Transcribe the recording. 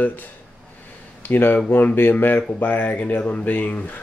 You know, one being medical bag and the other one being